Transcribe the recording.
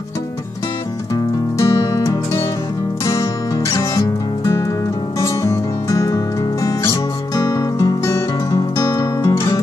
(no speech)